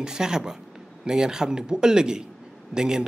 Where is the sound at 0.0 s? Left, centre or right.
Centre.